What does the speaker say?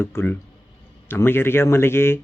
நம்மை அறியாமலேயே.